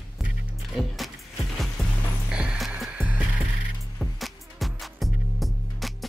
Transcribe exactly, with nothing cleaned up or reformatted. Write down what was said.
Eh.